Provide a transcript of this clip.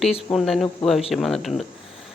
Teaspoon തന്നെ ഉപ്പ് ആവശ്യം വന്നിട്ടുണ്ട്.